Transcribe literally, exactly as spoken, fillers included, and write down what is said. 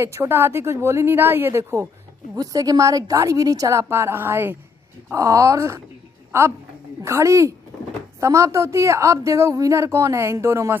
छोटा हाथी कुछ बोल ही नहीं रहा। ये देखो गुस्से के मारे गाड़ी भी नहीं चला पा रहा है। और अब घड़ी समाप्त होती है। अब देखो विनर कौन है इन दोनों में।